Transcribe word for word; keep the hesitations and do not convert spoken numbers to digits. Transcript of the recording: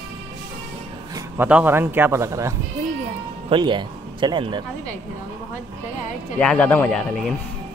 बताओ फरहान, क्या पता करा? खुल गया। खुल गया है, चले अंदर। अभी बैठे रहोगे, बहुत जगह ऐड चल। यहाँ ज़्यादा मज़ा आ रहा है लेकिन।